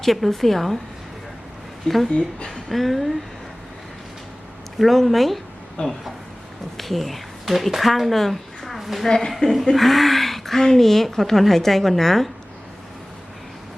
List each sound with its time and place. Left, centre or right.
0.0 s a woman's voice: centre
2.0 s speech: left
2.5 s a woman's voice: centre
4.8 s a woman's voice: centre
5.8 s speech: left
6.7 s speech: centre
9.0 s a woman's voice: centre
9.7 s a woman's voice: centre